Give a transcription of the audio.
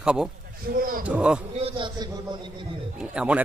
খাবো। তো এমন।